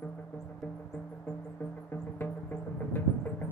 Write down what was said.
(no speech)